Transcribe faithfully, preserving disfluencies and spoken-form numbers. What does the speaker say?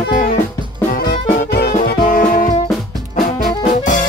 (no speech)